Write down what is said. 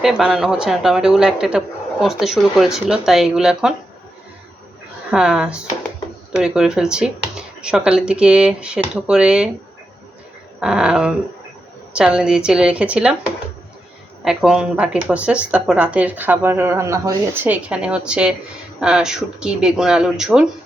বানানো হচ্ছে না, টমেটোগুলো একটা একটা পচতে শুরু করেছিল, তাই এগুলো এখন হ্যাঁ তৈরি করে ফেলছি। সকালের দিকে সেদ্ধ করে চালনি দিয়ে চেলে রেখেছিলাম, এখন বাকি প্রসেস। তারপর রাতের খাবার রান্না হয়ে গেছে। এখানে হচ্ছে শুটকি বেগুন আলুর ঝোল।